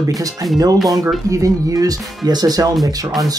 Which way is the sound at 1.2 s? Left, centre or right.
Right.